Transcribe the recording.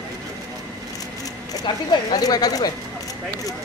Kartik भाई, Kartik भाई, Kartik भाई।